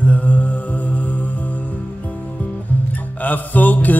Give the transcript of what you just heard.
Love. I focus.